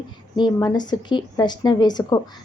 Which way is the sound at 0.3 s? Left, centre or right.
Centre.